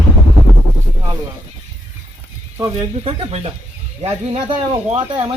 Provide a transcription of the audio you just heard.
હાલો હાલો, તો વ્યાજબી કર કે ભઈલા? વ્યાજબી ના થાય હવે, હો તો એમાં.